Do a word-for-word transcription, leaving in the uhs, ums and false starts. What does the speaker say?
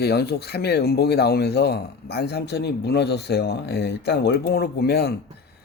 연속 삼 일 음봉이 나오면서 만 삼천이 무너졌어요. 예, 일단 월봉으로 보면